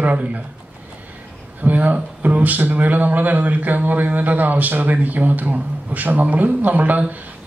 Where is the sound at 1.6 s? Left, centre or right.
Right.